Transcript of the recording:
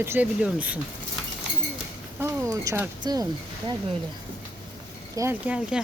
Götürebiliyor musun? Oo, çarptın. Gel böyle. Gel gel gel.